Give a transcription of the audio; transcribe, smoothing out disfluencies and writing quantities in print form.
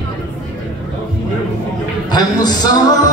And the sun.